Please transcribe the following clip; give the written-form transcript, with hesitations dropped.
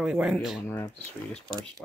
We went. You'll unwrap the sweetest parts.